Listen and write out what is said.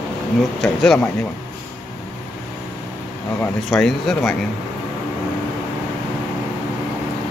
Nước chảy rất là mạnh đấy các bạn. Đó, các bạn thấy xoáy rất là mạnh.